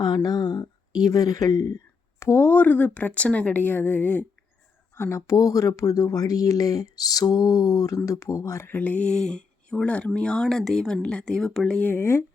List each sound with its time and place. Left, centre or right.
0.1 s speech: left
2.1 s speech: left
2.5 s speech: left
4.9 s speech: left
7.9 s speech: left
8.7 s speech: left
9.0 s speech: centre
11.9 s speech: left